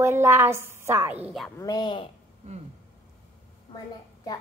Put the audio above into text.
เวลาใส่อะแม่ มันจะ